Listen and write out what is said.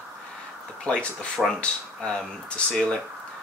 The plate at the front to seal it.